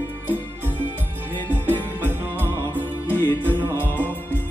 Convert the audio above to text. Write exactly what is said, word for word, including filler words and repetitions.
เห็นเป็นบ้านนอกที่จะหลอก